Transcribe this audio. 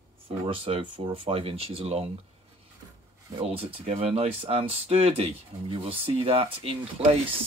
4 or 5 inches along. It holds it together nice and sturdy, and you will see that in place.